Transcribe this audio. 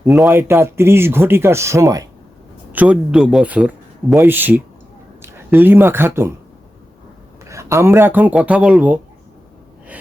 9টা 30 ঘটিকার সময় 14 বছর বয়সী লিমা খাতুন। আমরা এখন কথা বলবো।